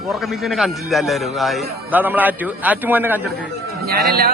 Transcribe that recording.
ഉറക്കം പിന്നെ കാണിച്ചില്ല എല്ലാരും. ആയി, ഇതാ നമ്മളെ ആറ്റുമോനെ കാണിച്ചെടുക്ക്. ഞാനല്ല.